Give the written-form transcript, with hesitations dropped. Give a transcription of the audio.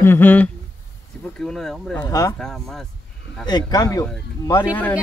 Sí, porque uno de hombre está más. En cambio, Mario.